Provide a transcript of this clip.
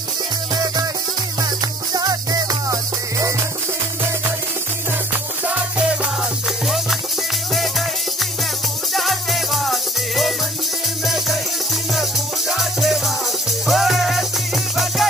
मंदिर में गई थी मैं पूजा के वास्ते, मंदिर में गई थी मैं पूजा के वास्ते, मंदिर में गई थी मैं पूजा के वास्ते, मंदिर में गई थी मैं पूजा के वास्ते। ओ ऐसी।